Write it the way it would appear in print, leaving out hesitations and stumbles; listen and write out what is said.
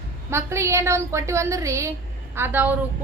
ಮಕ್ಳಿಗೆ ಏನಾರ ಒಂದು ಕೊಟ್ಟಿವಿ ಅಂದ್ರಿ ಅದು ಅವರು.